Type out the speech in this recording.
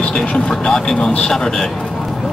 Station for docking on Saturday.